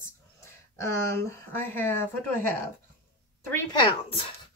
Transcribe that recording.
I have, what do I have? 3 pounds.